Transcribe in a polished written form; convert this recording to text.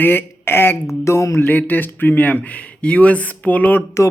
একদম latest premium US পোলোর তো।